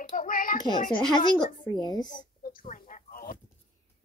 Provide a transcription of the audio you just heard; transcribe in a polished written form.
Okay, so it hasn't got 3 ears.